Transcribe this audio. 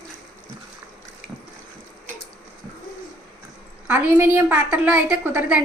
Aluminium పాత్రలో అయితే కుదరదండి.